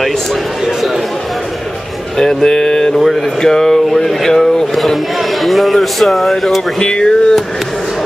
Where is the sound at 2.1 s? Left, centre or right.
Centre.